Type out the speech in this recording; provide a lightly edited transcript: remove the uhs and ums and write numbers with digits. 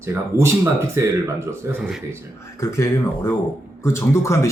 제가 50만 픽셀을 만들었어요, 상세 페이지를. 그렇게 하면 어려워. 그 정독하는데.